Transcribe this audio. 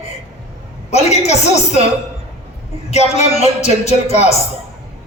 बालिके, कसं असतं की आपलं मन चंचल का असतं?